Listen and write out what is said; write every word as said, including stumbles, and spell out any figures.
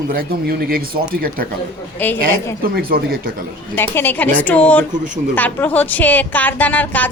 সুন্দর, একদম unique exotic একটা কালার। এই যে দেখেন। একদম এক্সোটিক একটা কালার। দেখেন এখানে স্টোন, খুবই সুন্দর। তারপর হচ্ছে কারদানার কাজ।